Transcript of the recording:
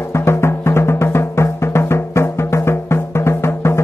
(no speech)